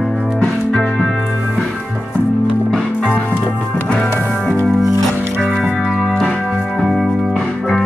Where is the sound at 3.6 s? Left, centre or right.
Centre.